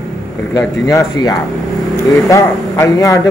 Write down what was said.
Gergajinya siap. Kita kayunya aja.